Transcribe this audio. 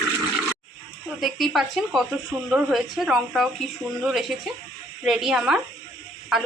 তো দেখতেই পাচ্ছেন কত সুন্দর হয়েছে, রংটাও কি সুন্দর এসেছে। রেডি আমার।